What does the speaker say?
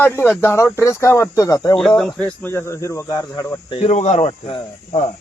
वाटली का झाडावर ट्रेस काय वाटतोय का आता एवढं? एकदम फ्रेश, म्हणजे असं हिरवगार झाड वाटतंय. हिरवगार वाटतंय. हा. हा.